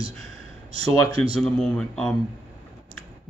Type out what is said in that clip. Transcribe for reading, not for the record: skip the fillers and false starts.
Selections in the moment.